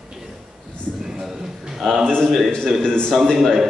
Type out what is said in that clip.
This is really interesting because it's something like